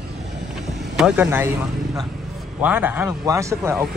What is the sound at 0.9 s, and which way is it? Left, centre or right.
Speech, centre.